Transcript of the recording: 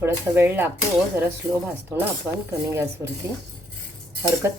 थोडासा वेळ लागतो हो, जरा स्लो भाजतो ना आपण कमी गॅसवरती, हरकत.